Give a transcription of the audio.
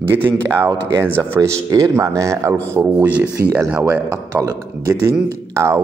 Getting out in the fresh air معناها الخروج في الهواء الطلق. Getting out.